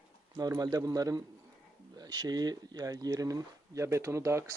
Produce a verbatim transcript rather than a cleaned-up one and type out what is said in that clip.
Normalde bunların şeyi, yani yerinin ya betonu daha kısa.